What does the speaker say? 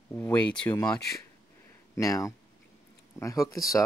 Way too much. Now, when I hook this up,